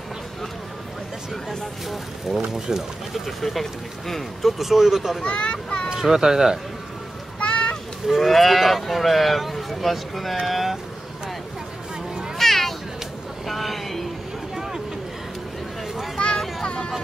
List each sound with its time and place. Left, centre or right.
2.2 s speech: centre
3.1 s speech: centre
5.2 s a child's voice: left
6.0 s speech: centre
7.4 s a sound: left
8.1 s speech: centre
12.4 s cat: centre
13.5 s a sound: centre
14.5 s vehicle: centre
16.2 s vehicle: left